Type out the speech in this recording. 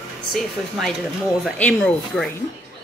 See if we've made it a more of an emerald green.